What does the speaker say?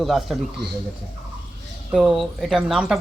গাছটা বিক্রি হয়ে গেছে। তো এটা আমি নামটা।